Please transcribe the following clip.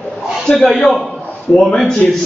这个用我们解释。